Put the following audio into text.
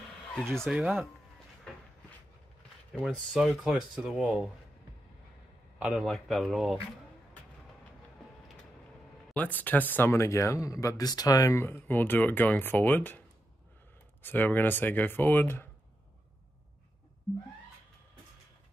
Did you see that? It went so close to the wall. I don't like that at all. Let's test summon again, but this time we'll do it going forward. So we're going to say go forward.